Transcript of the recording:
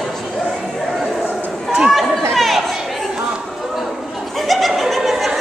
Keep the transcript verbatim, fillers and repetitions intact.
T.